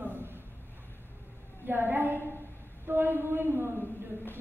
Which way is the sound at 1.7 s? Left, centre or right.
Right.